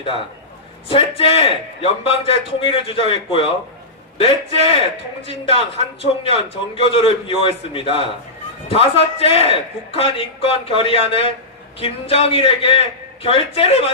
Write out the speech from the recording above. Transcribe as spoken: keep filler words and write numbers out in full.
셋째, 연방제 통일을 주장했고요. 넷째, 통진당 한총련 전교조를 비호했습니다. 다섯째, 북한 인권 결의안을 김정일에게 결재를